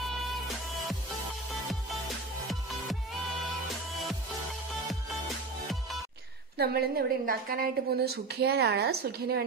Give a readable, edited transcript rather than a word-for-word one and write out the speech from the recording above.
നമ്മളിന്ന് ഇവിടെ ഉണ്ടാക്കാനായിട്ട് പോകുന്നത് സുഖിയനാണ്. സുഖിയന്.